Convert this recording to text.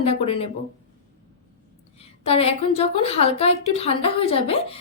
করে নেব। তার এখন যখন হালকা একটু ঠান্ডা হয়ে যাবে,